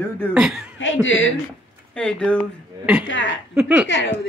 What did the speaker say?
Dude. Hey, dude. Hey, dude. What you got? What you got over